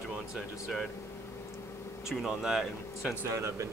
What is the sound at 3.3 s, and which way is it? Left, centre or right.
Speech, right.